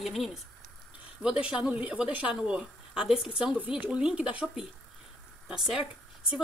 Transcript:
Meninas, vou deixar a descrição do vídeo o link da Shopee, tá certo? Se